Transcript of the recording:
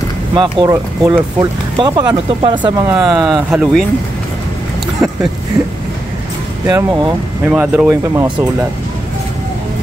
Mga colorful. Baka pag ano to para sa mga Halloween. Tingnan mo oh, may mga drawing pa, mga sulat.